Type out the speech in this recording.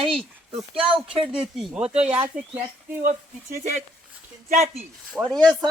नहीं। तो क्या उखेड़ देती? वो तो यहाँ से खींचती, वो पीछे से खिंचाती। और ये।